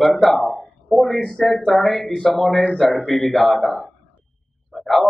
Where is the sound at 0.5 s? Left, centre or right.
Centre.